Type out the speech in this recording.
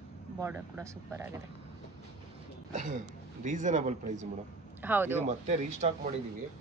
Border ಕೂಡ super ಆಗಿದೆ. Reasonable price madam. ಹೌದು. ಇದು ಮತ್ತೆ ರೀಸ್ಟಾಕ್ ಮಾಡಿದೀವಿ.